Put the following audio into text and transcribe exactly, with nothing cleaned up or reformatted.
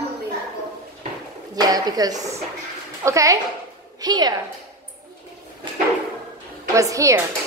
Yeah, because okay, here was here.